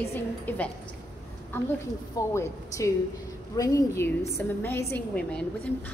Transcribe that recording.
Amazing event. I'm looking forward to bringing you some amazing women with